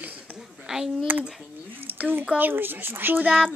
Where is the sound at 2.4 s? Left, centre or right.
Right.